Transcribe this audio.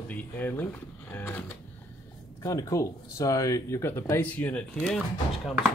The Airlinq, and it's kind of cool. So you've got the base unit here, which comes